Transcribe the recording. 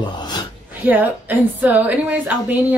Love. Yeah, and so anyways, Albania.